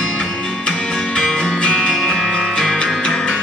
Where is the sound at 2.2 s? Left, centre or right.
Centre.